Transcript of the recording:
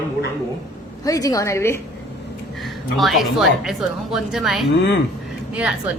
หมูหนังหมู เฮ้ยจริงเหรอไหนดูดิ อ๋อไอ้ส่วนข้างบนใช่ไหม อืม นี่แหละส่วน